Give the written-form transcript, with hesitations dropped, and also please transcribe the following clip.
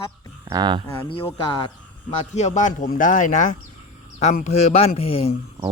มีโอกาสมาเที่ยวบ้านผมได้นะ อำเภอบ้านแพง